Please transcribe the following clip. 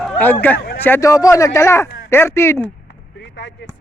Si Adobo nagdala. 13.